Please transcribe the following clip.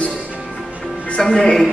Someday.